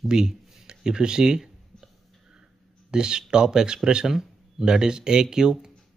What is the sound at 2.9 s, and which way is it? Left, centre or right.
Speech, centre.